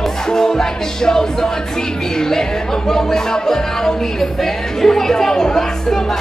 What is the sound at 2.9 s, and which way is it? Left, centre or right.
Speech, centre.